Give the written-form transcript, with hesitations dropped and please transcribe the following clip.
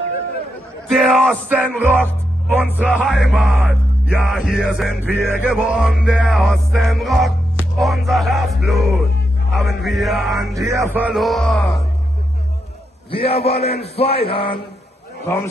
Der Osten rockt unsere Heimat. Ja, hier sind wir geboren. Der Osten rockt unser Herzblut haben wir an dir verloren. Wir wollen feiern. Komm.